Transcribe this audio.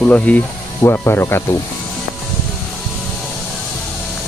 Warahmatullahi wabarakatuh.